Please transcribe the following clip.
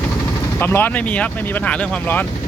ความร้อนไม่มีครับ ไม่มีปัญหาเรื่องความร้อน